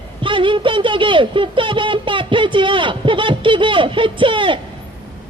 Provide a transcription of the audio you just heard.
반인권적인 국가보안법 폐지와 폭압기구 해체!